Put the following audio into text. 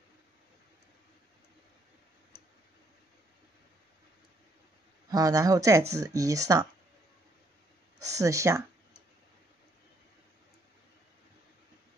好，然后再织1上4下。